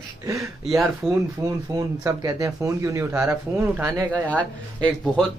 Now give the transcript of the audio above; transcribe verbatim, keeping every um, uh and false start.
यार phone phone phone सब कहते हैं फ़ोन क्यों नहीं उठा रहा। फ़ोन उठाने का यार एक बहुत।